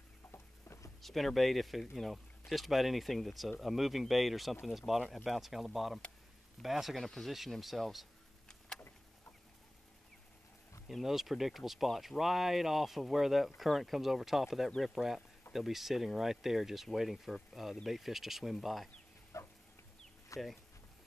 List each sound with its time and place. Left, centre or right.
0.3 s patter: left
1.0 s speech: centre
8.5 s a sound: centre
10.9 s speech: centre
19.3 s a sound: left
20.3 s speech: left